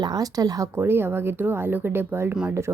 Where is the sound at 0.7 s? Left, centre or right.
Right.